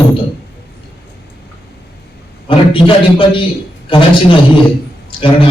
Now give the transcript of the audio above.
होतं. मला टीका टिप्पणी करायची नाहीये, कारण.